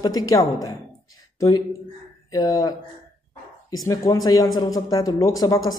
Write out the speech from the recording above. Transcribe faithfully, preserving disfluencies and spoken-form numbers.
क्या होता है? तो इसमें कौन सही आंसर हो सकता है? तो लोकसभा का।